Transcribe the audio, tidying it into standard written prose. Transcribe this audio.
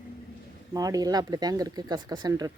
மாடியெல்லாம் அப்படி தாங்க இருக்குது, கசகசன்னு இருக்குது.